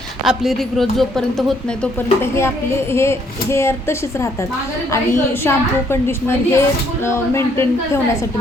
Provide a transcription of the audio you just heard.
आपली रिग्रोथ जोपर्यंत होत नाही तोपर्यंत हे आपले हे हेअर तसेच राहतात. आणि शॅम्पू, कंडिशनर हे मेंटेन ठेवण्यासाठी.